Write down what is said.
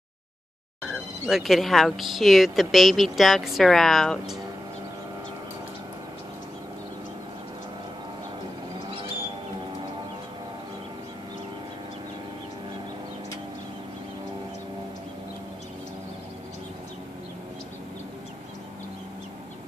Look at how cute the baby ducks are out.